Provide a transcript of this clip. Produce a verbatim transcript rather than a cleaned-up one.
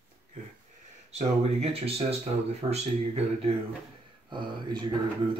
Okay. So when you get your system, the first thing you're gonna do uh, is you're gonna remove